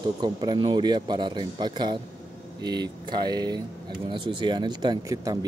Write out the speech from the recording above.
Compra Nuria para reempacar y cae alguna suciedad en el tanque, también.